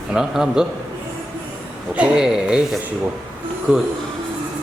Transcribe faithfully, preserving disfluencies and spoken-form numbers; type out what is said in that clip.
하나, 하나 더. 오케이. 자, 쉬고. Good.